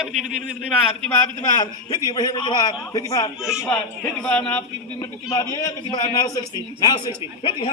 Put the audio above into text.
50, 50, 55, 55, 55, 50 over here, 55, 55, 55, 55 now, 50, 55, yeah, 55 now, 60, now 60, 50.